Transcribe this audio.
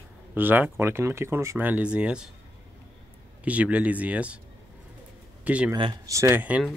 Jack، ولكن ما كيكونوش معاه ليزيات، كيجي بلا ليزيات. كيجي معاه شاحن.